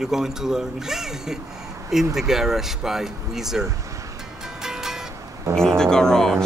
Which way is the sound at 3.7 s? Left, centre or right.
Right.